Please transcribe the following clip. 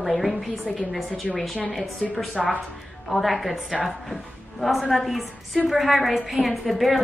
Layering piece, like in this situation. It's super soft, all that good stuff. We also got these super high-rise pants that barely